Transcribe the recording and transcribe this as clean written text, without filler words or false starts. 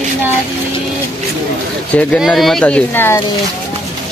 જય ગિરનારી માતાજી. ગિરનારી.